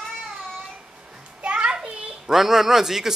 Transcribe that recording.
Daddy. Run, run, run, so you can.